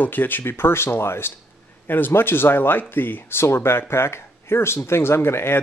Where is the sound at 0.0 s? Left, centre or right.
Left.